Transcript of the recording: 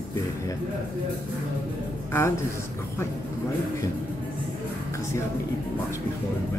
Beer here. And is quite broken because he hadn't eaten much before he went.